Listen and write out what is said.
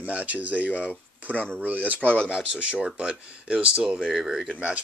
Matches. They put on a really, that's probably why the match is so short, but it was still a very, very good match.